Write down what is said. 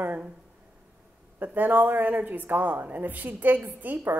But then all her energy's gone. And if she digs deeper,